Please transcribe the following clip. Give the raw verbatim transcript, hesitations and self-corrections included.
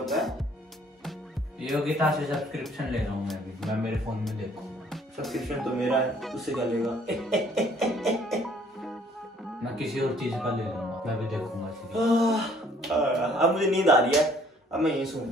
योगिता से सब्सक्रिप्शन ले रहा हूँ मैं अभी, मैं मेरे फोन में देखूंगा। सब्सक्रिप्शन तो मेरा है, उससे क्या लेगा? मैं किसी और चीज का ले लूंगा, मैं भी देखूंगा। अब मुझे नींद आ रही है, अब मैं यहीं सोऊंगा।